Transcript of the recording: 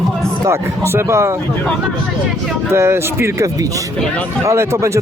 Tak, trzeba tę szpilkę wbić. Ale to będzie.